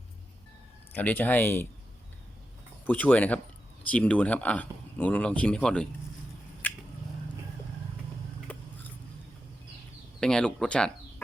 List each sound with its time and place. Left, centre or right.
0.9 s speech: centre
2.8 s speech: centre
6.6 s a sound: centre
8.5 s biting: centre
10.2 s speech: centre